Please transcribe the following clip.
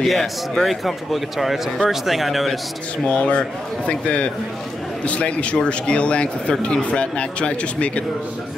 Yes, very comfortable guitar. It's the first thing I noticed. Smaller. I think the slightly shorter scale length, the 13 fret neck, just make it.